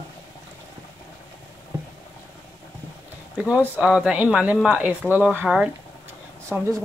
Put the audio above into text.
Because the Mbanema is a little hard, so I'm just